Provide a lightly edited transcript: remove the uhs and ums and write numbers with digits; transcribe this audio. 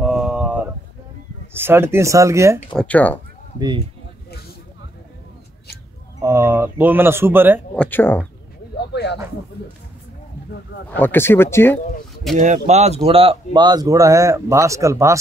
और 3.5 साल की है। अच्छा। भी और 2 महीना सुपर है। अच्छा, और किसकी बच्ची है? ये है बाज घोड़ा, बाज घोड़ा है भास्कल।